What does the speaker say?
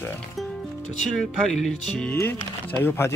자, 78117. 자, 이 바지.